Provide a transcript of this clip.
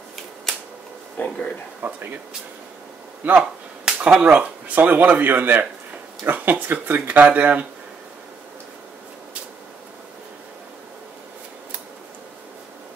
Vanguard. I'll take it. No! Conroe, there's only one of you in there. You almost go to the goddamn...